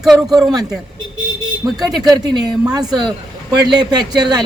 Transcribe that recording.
करू करू म्हणतात, मग कधी करते नाही? माणसं पडले, फ्रॅक्चर झाले.